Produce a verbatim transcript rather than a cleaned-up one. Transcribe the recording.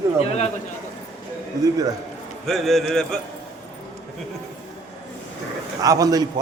కుదిరిపిరా. ఆ పందలి.